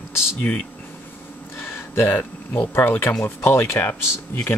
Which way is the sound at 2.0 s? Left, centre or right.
Left.